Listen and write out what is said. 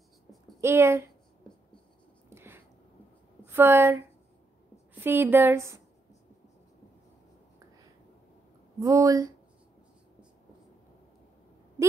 Air, fur, feathers, wool.